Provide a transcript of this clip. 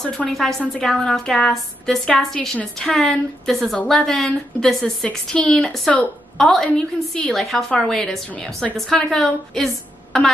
25 cents a gallon off gas. This gas station is 10, this is 11, this is 16. So all, and you can see like how far away it is from you. So like this Conoco is a mile